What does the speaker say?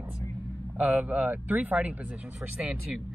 Of three fighting positions for stand two.